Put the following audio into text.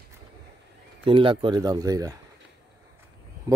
3 লাখ করি দাম চাইরা।